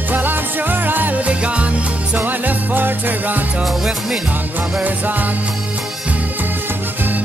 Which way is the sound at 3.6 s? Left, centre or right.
Centre.